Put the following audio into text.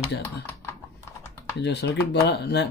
जाता है। जो सर्किट